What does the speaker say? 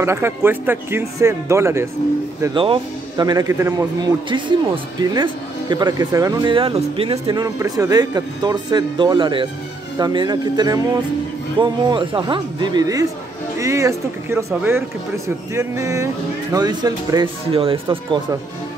Baraja cuesta 15 dólares. De Dove. También aquí tenemos muchísimos pines, que para que se hagan una idea, los pines tienen un precio de 14 dólares. También aquí tenemos como, ajá, DVDs. Y esto que quiero saber, qué precio tiene. No dice el precio de estas cosas.